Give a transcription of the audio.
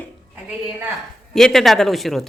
अगं ये ना. येते, दादाला उशीर होतो.